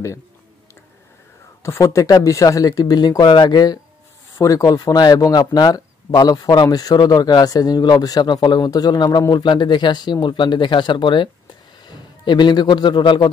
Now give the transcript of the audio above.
তো প্রত্যেকটা বিষয় আসলে একটি বিল্ডিং করার আগে পরিকল্পনা এবং আপনার ভালো পরামর্শেরও দরকার আছে, এই জিনিসগুলো অবশ্যই আপনার ফলো করবেন। তো চলুন আমরা মূল প্ল্যানটি দেখে আসি। মূল প্ল্যানটি দেখে আসার পরে এই বিল্ডিংটি করতে টোটাল কত